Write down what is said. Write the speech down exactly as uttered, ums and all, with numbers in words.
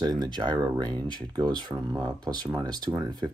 Setting the gyro range, it goes from uh, plus or minus two hundred fifty.